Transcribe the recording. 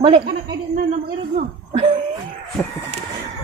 Balik. Kana kay di na mo irog no.